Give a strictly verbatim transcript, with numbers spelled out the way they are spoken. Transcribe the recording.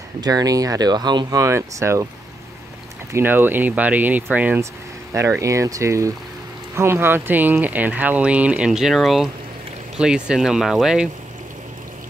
Journey. I do a home hunt, so if you know anybody, any friends that are into home haunting and Halloween in general, please send them my way.